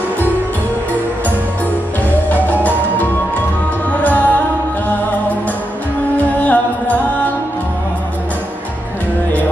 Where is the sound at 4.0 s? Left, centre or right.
Left.